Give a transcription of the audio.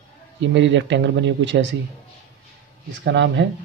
ये मेरी रेक्टेंगल बनी है कुछ ऐसी, इसका नाम है।